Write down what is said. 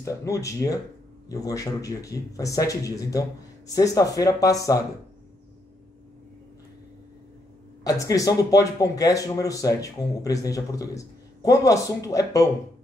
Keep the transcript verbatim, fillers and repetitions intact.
No dia, e eu vou achar o dia aqui, faz sete dias, então, sexta-feira passada. A descrição do Pod Pãocast número sete, com o presidente da Portuguesa. Quando o assunto é pão,